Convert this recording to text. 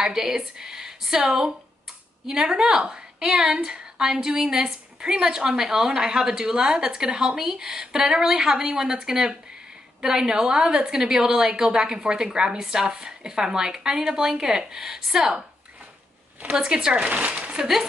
Days. So you never know. And I'm doing this pretty much on my own. I have a doula that's gonna help me, but I don't really have anyone that I know of that's gonna be able to like go back and forth and grab me stuff if I'm like, I need a blanket. So let's get started. So this